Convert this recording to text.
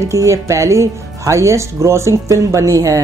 की ये पहली highest grossing film बनी है।